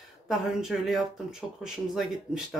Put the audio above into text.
Daha önce öyle yaptım. Çok hoşumuza gitmişti.